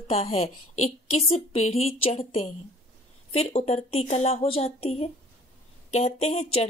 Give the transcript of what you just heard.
है। 21 पीढ़ी चढ़ते हैं, फिर उतरती कला हो जाती है। कहते हैं चढ़।